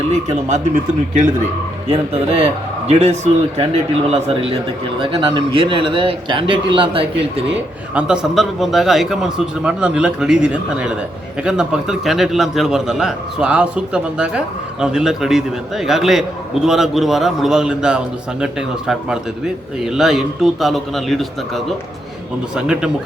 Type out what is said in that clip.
ಕೆಲವು ಮಾಧ್ಯಮ ಮಿತ್ರರು ನೀವು ಕೇಳಿದ್ರಿ, ಏನಂತಂದರೆ JDS candidate ಇಲ್ವಲ್ಲ ಸರ್ ಇಲ್ಲಿ ಅಂತ ಕೇಳಿದಾಗ ನಾನು ನಿಮ್ಗೆ ಏನು ಹೇಳಿದೆ, ಕ್ಯಾಂಡಿಡೇಟ್ ಇಲ್ಲ ಅಂತ ಯಾಕೆ ಹೇಳ್ತೀರಿ ಅಂತ ಸಂದರ್ಭ ಬಂದಾಗ ಹೈಕಮಾಂಡ್ ಸೂಚನೆ ಮಾಡಿ ನಾನು ನಿಲ್ಲಕ್ಕೆ ರೆಡಿ ಇದ್ದೀನಿ ಅಂತ ನಾನು ಹೇಳಿದೆ. ಯಾಕಂದ್ರೆ ನಮ್ಮ ಪಕ್ಕದಲ್ಲಿ ಕ್ಯಾಂಡಿಡೇಟ್ ಇಲ್ಲ ಅಂತ ಹೇಳ್ಬಾರ್ದಲ್ಲ. ಸೊ ಆ ಸೂಕ್ತ ಬಂದಾಗ ನಾವು ನಿಲ್ಲಕ್ಕೆ ರೆಡಿ ಇದ್ದೀವಿ ಅಂತ ಈಗಾಗಲೇ ಬುಧವಾರ ಗುರುವಾರ ಮುಳಬಾಗಿಲಿಂದ ಒಂದು ಸಂಘಟನೆ ನಾವು ಸ್ಟಾರ್ಟ್ ಮಾಡ್ತಾಯಿದ್ವಿ. ಎಲ್ಲ 8 ತಾಲೂಕನ್ನ ಲೀಡರ್ಸ್ನ ಕರೆದು ಒಂದು ಸಂಘಟನೆ ಮುಖಾಂತರ.